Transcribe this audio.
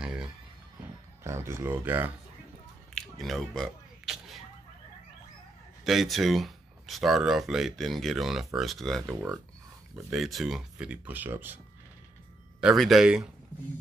Here, playing with this little guy, you know, but day two, started off late, didn't get it on the first because I had to work. But day two, 50 push-ups. Every day.